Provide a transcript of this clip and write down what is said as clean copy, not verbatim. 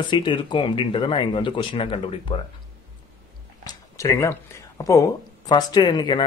Seat இருக்கும் அப்படின்றத நான் இங்கே வந்து கொஸ்டினாக கண்டுபிடிக்க போகிறேன். சரிங்களா? அப்போது ஃபஸ்ட்டு எனக்கு என்ன